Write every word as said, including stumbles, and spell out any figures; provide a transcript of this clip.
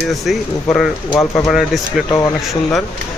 দিতেছি। উপরের ওয়ালপেপারের ডিসপ্লেটাও অনেক সুন্দর।